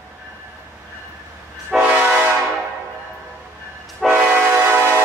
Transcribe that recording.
(no speech)